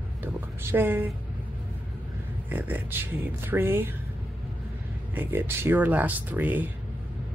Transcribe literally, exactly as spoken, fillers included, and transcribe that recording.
Double crochet, and then chain three, and get to your last three.